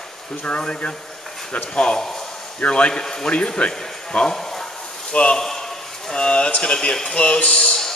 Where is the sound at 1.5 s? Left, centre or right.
Left.